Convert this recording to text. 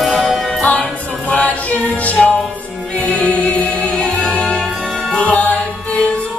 I'm so glad you chose me. Life is